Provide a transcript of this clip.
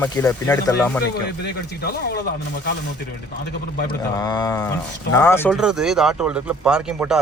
கீழே பின்னாடி தள்ளாமல் நிற்கும். பிரேக் அடிச்சுக்கிட்டாலும் அவ்வளவுதான், அது நம்ம காலை நோத்திட வேண்டியது. அதுக்கப்புறம் பயப்பட. நான் சொல்கிறது இது ஆட்டோ இருக்குல்ல, பார்க்கிங் போட்டால்.